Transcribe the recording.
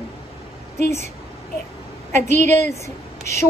These Adidas shorts.